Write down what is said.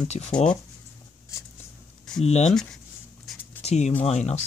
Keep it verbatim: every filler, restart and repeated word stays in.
أربعة وعشرين ln t minus.